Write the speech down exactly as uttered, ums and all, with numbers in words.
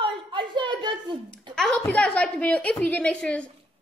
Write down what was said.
I said I got the. I hope you guys liked the video. If you did, make sure to.